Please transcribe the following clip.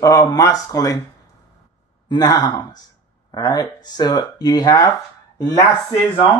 Or masculine nouns, right? So you have la saison.